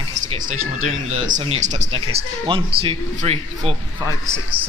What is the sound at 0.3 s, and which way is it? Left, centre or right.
Speech, centre.